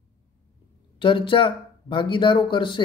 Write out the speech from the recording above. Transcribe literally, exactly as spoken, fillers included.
ચર્ચા ભાગીદારો કરશે.